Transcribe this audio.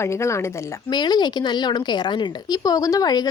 വഴികളാണിതെല്ലാം. മേളിലേക്ക് നല്ലോണം കയറാനുണ്ട്. ഈ പോകുന്ന വഴികൾ.